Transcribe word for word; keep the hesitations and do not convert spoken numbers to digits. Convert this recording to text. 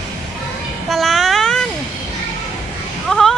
ตะลาน โอ้โห